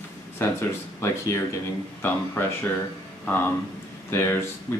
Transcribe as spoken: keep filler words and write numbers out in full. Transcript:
Sensors like here getting thumb pressure. Um, there's we.